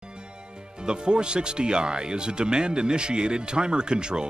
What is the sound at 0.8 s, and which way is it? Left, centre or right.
Speech, right.